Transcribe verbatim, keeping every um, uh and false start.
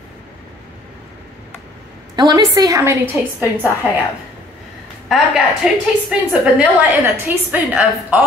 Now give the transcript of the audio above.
And let me see how many teaspoons I have. I've got two teaspoons of vanilla and a teaspoon of